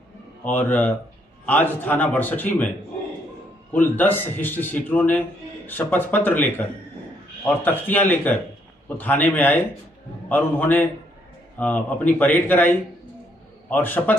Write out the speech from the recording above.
और आज थाना बरसठी में कुल 10 हिस्ट्री शीटरों ने शपथ पत्र लेकर और तख्तियां लेकर वो थाने में आए और उन्होंने अपनी परेड कराई और शपथ।